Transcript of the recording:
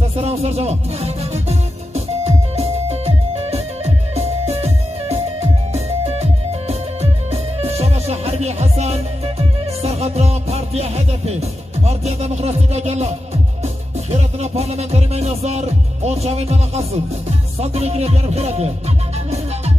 Selam serceva. Şabaşa Harbi Hasan Serxatra Partiya HDP Partiya Demokratik Gella Xêratina parlamenteri men yazar on çavên mela Qasım. Santine gire diyarım xêratı.